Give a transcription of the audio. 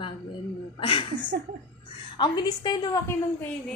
Bago yan bukas. Ang bilis kayo lumaki ng baby.